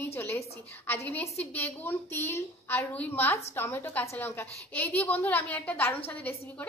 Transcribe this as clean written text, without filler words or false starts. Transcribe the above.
চলে এসেছি। আজকে নিয়ে এসেছি বেগুন, তিল আর রুই মাছ, টমেটো, কাঁচা লঙ্কা। এই দিয়ে বন্ধুরা আমি একটা দারুণ স্বাদের রেসিপি করে।